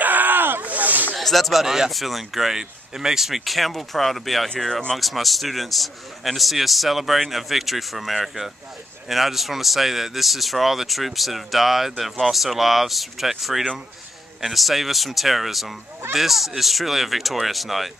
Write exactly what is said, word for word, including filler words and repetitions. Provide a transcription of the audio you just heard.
So that's about it, yeah. I'm feeling great. It makes me Campbell proud to be out here amongst my students and to see us celebrating a victory for America. And I just want to say that this is for all the troops that have died, that have lost their lives to protect freedom and to save us from terrorism. This is truly a victorious night.